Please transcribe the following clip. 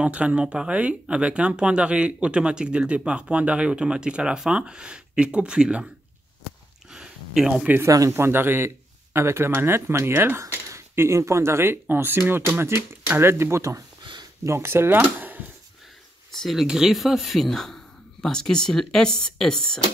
Entraînement pareil, avec un point d'arrêt automatique dès le départ, point d'arrêt automatique à la fin et coupe-fil. Et on peut faire une point d'arrêt avec la manette manuelle et une point d'arrêt en semi-automatique à l'aide des boutons. Donc celle-là, c'est le griffe fine parce que c'est le SS.